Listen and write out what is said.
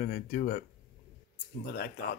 Going to do it, but I thought